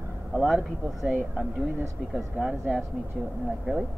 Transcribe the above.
A lot of people say, I'm doing this because God has asked me to, and they're like, really?